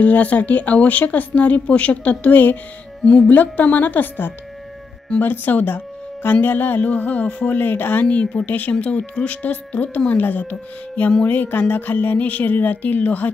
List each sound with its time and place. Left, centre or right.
0.0 s a woman's voice: left